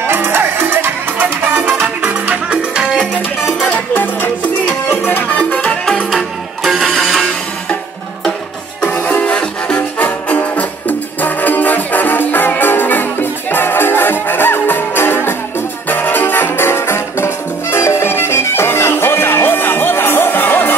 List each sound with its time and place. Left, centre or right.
0.0 s music: right
2.0 s music: right
3.7 s music: left
5.6 s music: centre
6.0 s music: centre
8.9 s music: left
9.2 s music: left
9.8 s music: left